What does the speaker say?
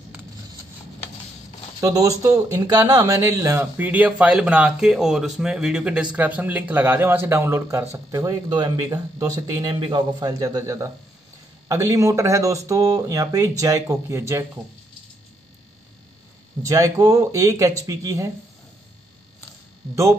तो दोस्तों इनका ना मैंने PDF file बना के और उसमें वीडियो के डिस्क्रिप्शन में लिंक लगा दिया, वहां से डाउनलोड कर सकते हो। 1-2 MB का, 2 से 3 MB का होगा फाइल ज़्यादा से ज़्यादा। अगली मोटर है दोस्तों यहाँ पे जैको की है। जैको 1 HP की है, 2।